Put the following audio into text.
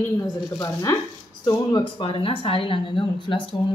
இருக்குது பாருங்கள். Stone works பாருங்கள். சாரியில் அங்கங்கே உங்களுக்கு ஃபுல்லாக ஸ்டோன்.